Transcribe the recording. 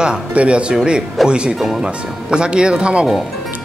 売ってるやつより美味しいと思いますよ。で、先入れた卵。